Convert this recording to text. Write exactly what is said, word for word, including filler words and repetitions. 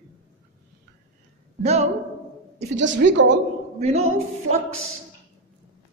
Now, if you just recall, we know flux.